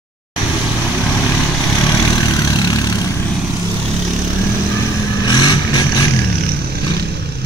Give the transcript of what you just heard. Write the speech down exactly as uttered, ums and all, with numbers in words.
(no speech)